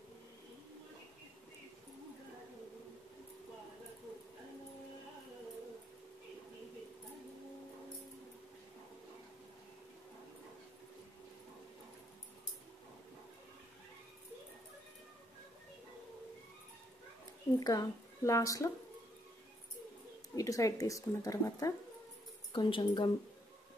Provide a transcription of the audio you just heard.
ఇంకా లాస్ట్లో ఇటు సైడ్ తీసుకున్న తర్వాత కొంచెం గమ్.